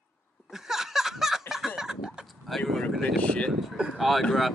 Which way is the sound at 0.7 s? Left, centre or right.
Centre.